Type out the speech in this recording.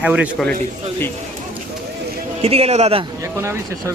Average quality, ठीक. किती गेलो दादा? 1926.